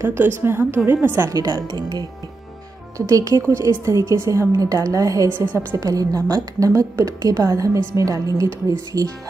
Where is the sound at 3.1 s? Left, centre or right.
Right.